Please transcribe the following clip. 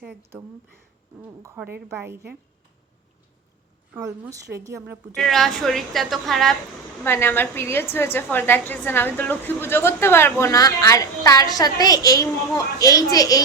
একদম ঘরের বাইরে। অলমোস্ট রেডি আমরা পুজো। শরীরটা তো খারাপ, মানে আমার পিরিয়ডস হয়েছে, for that reason আমি তো লক্ষ্মী পুজো করতে পারবো না। আর তার সাথে এই যে এই।